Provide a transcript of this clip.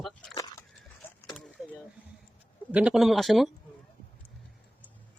Ganda pa naman aso, no?